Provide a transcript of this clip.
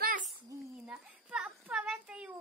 Pastina, pa vetaju.